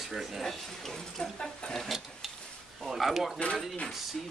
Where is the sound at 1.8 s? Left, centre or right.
Centre.